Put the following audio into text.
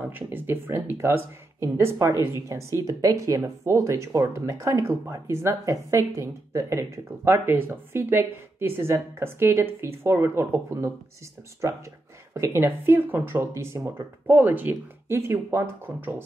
Function is different because in this part, as you can see, the back EMF voltage or the mechanical part is not affecting the electrical part. There is no feedback. This is a cascaded feedforward or open loop system structure. Okay, in a field controlled DC motor topology, if you want to control